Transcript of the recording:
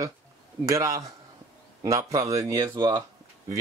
Gra naprawdę niezła.